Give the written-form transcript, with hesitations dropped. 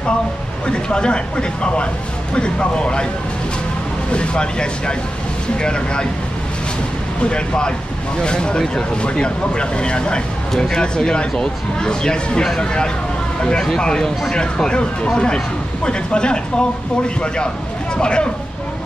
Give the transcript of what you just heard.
包，八条100啥？八条100块，八条100五来，八条100二来四来，四条六来，八条100。要看规则怎么定，有些可以用肘击，有些不行；有些可以用膝扣，有些不行。八条100啥？一包玻璃外椒，100两。